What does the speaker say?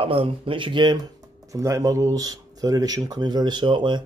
Batman miniature game from Knighty Models, 3rd edition coming very shortly.